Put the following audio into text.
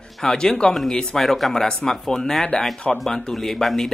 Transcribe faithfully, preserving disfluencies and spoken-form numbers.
ហើយយើងក៏មិនងាយស្វែងរកកាមេរ៉ា smartphone ណាដែលអាចថតបានទូលាយបែបនេះ។